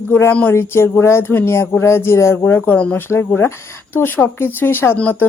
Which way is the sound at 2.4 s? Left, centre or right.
Left.